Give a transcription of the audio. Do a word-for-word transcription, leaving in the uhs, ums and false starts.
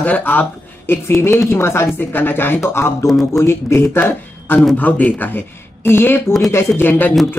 अगर आप एक फीमेल की मसाज इसे करना चाहें तो आप दोनों को एक बेहतर अनुभव देता है। ये पूरी तरह से जेंडर न्यूट्रल।